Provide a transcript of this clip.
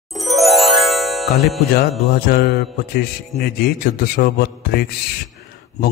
Kali Puja 2025 Ingreji 1432.